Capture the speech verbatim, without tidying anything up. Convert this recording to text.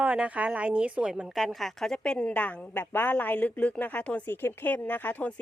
นะคะลายนี้สวยเหมือนกันค่ะ เขาจะเป็นด่างแบบว่าลายลึกๆนะคะ โทนสีเข้มๆนะคะ โทน